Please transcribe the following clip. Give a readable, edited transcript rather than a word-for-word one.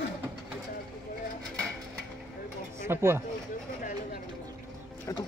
Sapua.